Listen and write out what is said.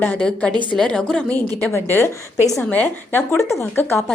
கடைசியில ரகுராமே என்கிட்ட வந்து பேசாம நான் கொடுத்த வாக்க காப்பாத்த.